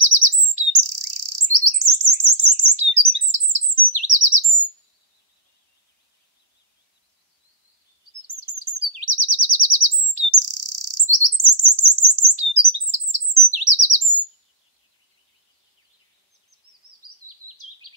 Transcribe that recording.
(no speech)